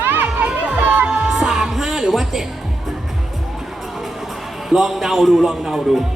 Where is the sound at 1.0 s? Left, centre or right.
Centre.